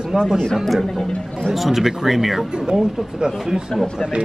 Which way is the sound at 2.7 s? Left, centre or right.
Right.